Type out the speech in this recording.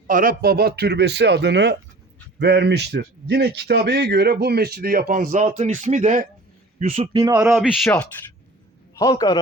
Arap Baba Türbesi adını vermiştir. Yine kitabeye göre bu mescidi yapan zatın ismi de Yusuf bin Arabi Şah'tır. Halk